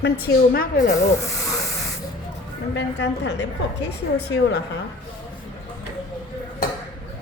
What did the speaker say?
มันชิลมากเลยเหรอลูก มันเป็นการตัดเล็บขบที่ชิลๆเหรอคะ?